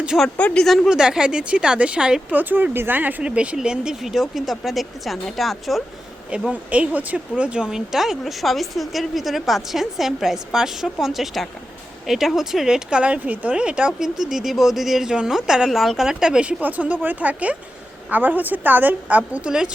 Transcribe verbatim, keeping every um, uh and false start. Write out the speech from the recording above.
ঝটপট ডিজাইনগুলো দেখাই দিচ্ছি। তাদের শাড়ির প্রচুর ডিজাইন, আসলে বেশি লেন্দি ভিডিও কিন্তু আপনারা দেখতে চান না। এটা আঁচল এবং এই হচ্ছে পুরো জমিনটা। এগুলো সবই সিল্কের ভিতরে পাচ্ছেন, সেম প্রাইস পাঁচশো পঞ্চাশ টাকা। এটা হচ্ছে রেড কালার ভিতরে, এটাও কিন্তু দিদি বৌদিদের জন্য, তারা লাল কালারটা বেশি পছন্দ করে থাকে। আবার হচ্ছে তাদের পুতুলের।